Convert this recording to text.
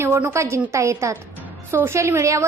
निवडणुका जिंकता येतात. सोशल मीडियावर.